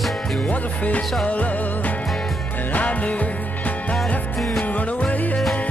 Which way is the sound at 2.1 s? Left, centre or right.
Centre.